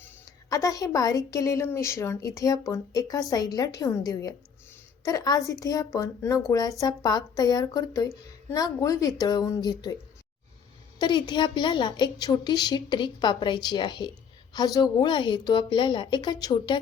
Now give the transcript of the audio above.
आता हे बारीक केलेलं मिश्रण इथे आपण एका साईडला ठेवून देऊयात. तर आज इथे आपण न गुळाचा पाक तयार करतोय ना गुळ वितळवून घेतोय. तर इथे आपल्याला एक छोटीशी ट्रिक वापरायची आहे. हा जो गूळ आहे तो आपल्याला एका छोट्या